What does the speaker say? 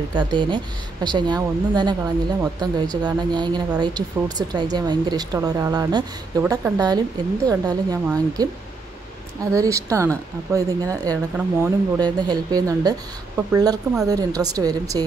കഴിക്കാത്തതിന്. പക്ഷേ ഞാൻ ഒന്നും തന്നെ കളഞ്ഞില്ല, മൊത്തം കഴിച്ചു. കാരണം ഞാൻ ഇങ്ങനെ variety fruits try ചെയ്യാൻ ഭയങ്കര ഇഷ്ടമുള്ള ഒരാളാണ്. എവിടെ കണ്ടാലും എന്ത് കണ്ടാലും ഞാൻ വാങ്ങിക്കും, അതൊരു ഇഷ്ടമാണ്. അപ്പോൾ ഇതിങ്ങനെ എടുക്കണം, മോനും കൂടെ ഇരുന്ന് ഹെൽപ്പ് ചെയ്യുന്നുണ്ട്. അപ്പോൾ പിള്ളേർക്കും അതൊരു ഇൻട്രസ്റ്റ് വരും.